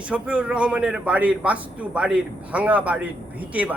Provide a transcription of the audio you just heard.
শফিউর রহমানের বাড়ির বাস্তু বাড়ির ভাঙা বাড়ির ভিটে।